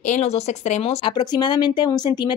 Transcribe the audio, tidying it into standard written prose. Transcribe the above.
En los dos extremos, aproximadamente 1 centímetro.